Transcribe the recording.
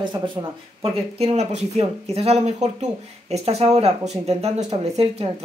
De esta persona, porque tiene una posición. Quizás a lo mejor tú estás ahora pues intentando establecerte en el